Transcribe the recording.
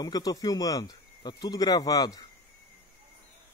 Como que eu tô filmando? Tá tudo gravado.